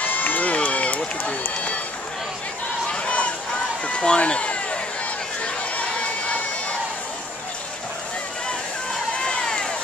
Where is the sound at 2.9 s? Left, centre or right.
Left.